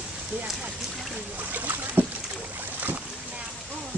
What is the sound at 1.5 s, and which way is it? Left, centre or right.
Boat, right.